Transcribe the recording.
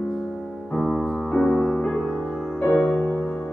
(no speech)